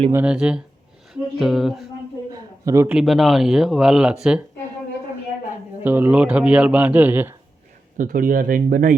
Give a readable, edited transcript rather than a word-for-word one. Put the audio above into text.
બને છે, તો રોટલી બનાવવાની છે, વાર લાગશે. તો લોટ હબિયાલ બાંધ્યો છે, તો થોડી વાર રહીને બનાવીએ.